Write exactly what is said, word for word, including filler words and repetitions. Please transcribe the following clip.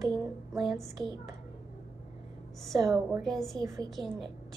Landscape. So we're gonna see if we can